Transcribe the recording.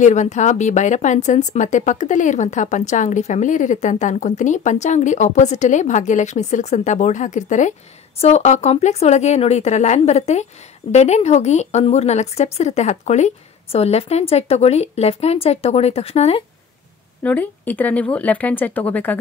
ಇರುವಂತಹ B Byrappa and sons ಮತ್ತೆ ಪಕ್ಕದಲ್ಲೇ ಇರುವಂತಹ ಪಂಚ ಅಂಗಡಿ ಫ್ಯಾಮಿಲಿಯರ್ ಇರುತ್ತೆ ಅಂತ ಅನ್ಕೊಂತೀನಿ. ಪಂಚ ಅಂಗಡಿ ಆಪೋಸಿಟ್ ಅಲ್ಲೇ ಭಾಗ್ಯಲಕ್ಷ್ಮಿ ಸಿಲ್ಕ್ಸ್ ಅಂತ ಬೋರ್ಡ್ ಹಾಕಿರ್ತಾರೆ. ಸೊ ಆ ಕಾಂಪ್ಲೆಕ್ಸ್ ಒಳಗೆ ನೋಡಿ ಈ ತರ ಲ್ಯಾಂಡ್ ಬರುತ್ತೆ. ಡೆಡ್ ಎಂಡ್ ಹೋಗಿ ಒಂದ್ 3-4 ಸ್ಟೆಪ್ಸ್ ಇರುತ್ತೆ, ಹತ್ಕೊಳ್ಳಿ. So left hand side ತಗೊಳ್ಳಿ. Left hand side ತಗೊಂಡಿದ ತಕ್ಷಣನೇ ನೋಡಿ ಈ ತರ ನೀವು left hand side ತಗೋಬೇಕಾಗುತ್ತೆ.